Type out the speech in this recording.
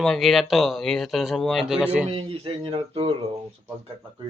Makikita to. Sa tulong sa buhay Ako'y kasi. humihingi sa inyo ng tulong sapagkat ako'y